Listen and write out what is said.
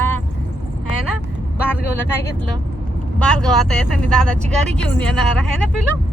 आहे ना? भार्गवला काय घेतलं? भार्गव आता येताना दादाची गाडी घेऊन येणार आहे ना पिलू?